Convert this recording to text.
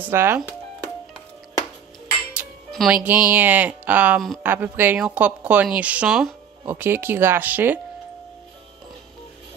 La. Mwen genyen apeprè yon kòp kònichon, ok, ki rache.